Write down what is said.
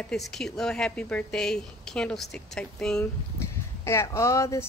This cute little happy birthday candlestick type thing. I got all this